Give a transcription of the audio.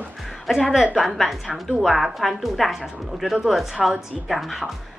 而且它的短板长度啊、宽度、大小什么的，我觉得都做的超级刚好。